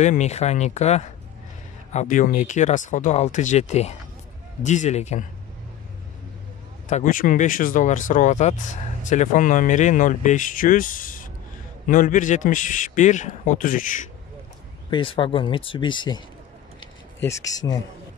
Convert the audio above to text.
Механика, объем 2, расходу 6-7, дизель экен. Так, 3500 доллар сурап атат. Телефон номери 0500 01 71 33. Space вагон Mitsubishi эскисинен.